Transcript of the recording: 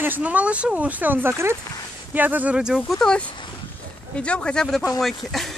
Конечно, но малышу все, он закрыт. Я тоже вроде укуталась. Идем хотя бы до помойки.